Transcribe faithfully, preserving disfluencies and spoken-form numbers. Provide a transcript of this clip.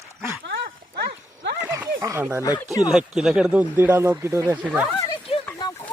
വേണ്ട, ലക്കി ലക്കിലൊക്കെ എടുത്ത് ഉന്തിടാൻ നോക്കിയിട്ട് ഒരു രക്ഷയില്ല.